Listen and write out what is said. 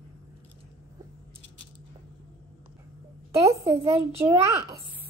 This is a dress.